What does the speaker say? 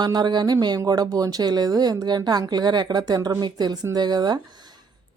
అన్నారు కానీ మేము కూడా భోంచేయలేదు. ఎందుకంటే అంకుల్ గారు ఎక్కడ తినరు, మీకు తెలిసిందే కదా.